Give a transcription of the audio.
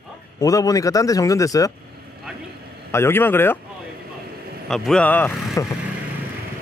오다 보니까 딴 데 정전됐어요? 아니. 아, 여기만 그래요? 어, 여기만. 아, 뭐야.